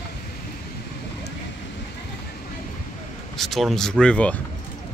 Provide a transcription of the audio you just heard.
Storms River.